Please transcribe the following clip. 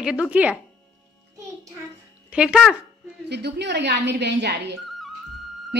कि दुखी है? ठीक ठाक। ठीक ठाक। दुख नहीं हो रहा कि आज मेरी बहन जा रही है?